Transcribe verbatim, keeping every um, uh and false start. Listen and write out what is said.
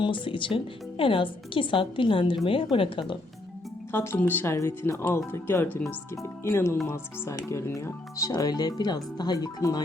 Olması için en az iki saat dinlendirmeye bırakalım. Tatlımın şerbetini aldı. Gördüğünüz gibi inanılmaz güzel görünüyor. Şöyle biraz daha yakından.